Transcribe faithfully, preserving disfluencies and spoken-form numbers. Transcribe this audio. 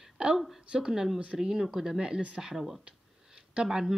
أو سكن المصريين القدماء للصحراوات. طبعا.